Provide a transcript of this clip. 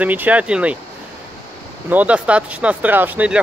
Замечательный, но достаточно страшный для